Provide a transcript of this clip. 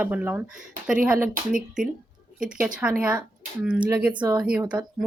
साबण लावून तरी ह्या निघतील. इतक्या छान ह्या लगेच हे होतात.